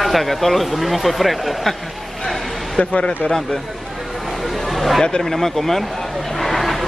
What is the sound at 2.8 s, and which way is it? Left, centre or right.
Speech, left.